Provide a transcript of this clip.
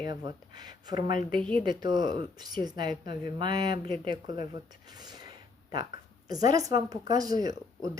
От. Формальдегіди, то всі знають, нові меблі, деколи. От. Так. Зараз вам показую.